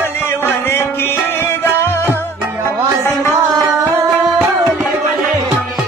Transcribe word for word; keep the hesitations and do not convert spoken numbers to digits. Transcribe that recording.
لیونی کېږه. یوازې ما لیونی.